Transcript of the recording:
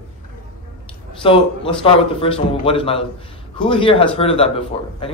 So let's start with the first one. What is nihilism? Who here has heard of that before?